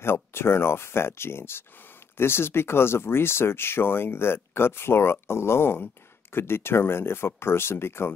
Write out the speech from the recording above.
help turn off fat genes. This is because of research showing that gut flora alone could determine if a person becomes